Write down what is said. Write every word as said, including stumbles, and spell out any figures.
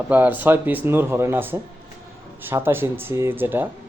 আপনার ছয় পিস নূর হরেন আছে, সাতাশ ইঞ্চি যেটা।